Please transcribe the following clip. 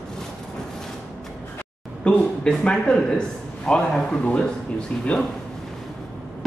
To dismantle this, all I have to do is, you see here,